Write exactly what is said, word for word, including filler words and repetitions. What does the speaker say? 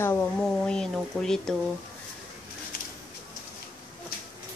Asawa mo, yun ang kulit oh.